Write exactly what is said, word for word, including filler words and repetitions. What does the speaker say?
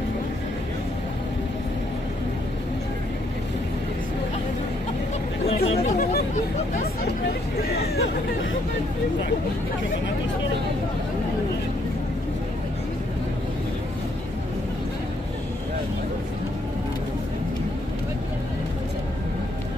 Так, что, мы на ту сторону?